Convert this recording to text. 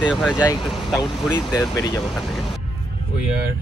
ওখানে যাই, একটু টাউন ঘুরি, দেন বেরিয়ে যাবো ওখান থেকে। We are.